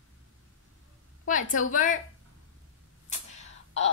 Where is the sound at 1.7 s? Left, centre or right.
Centre.